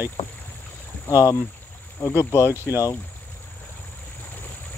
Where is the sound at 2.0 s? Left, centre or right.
Left.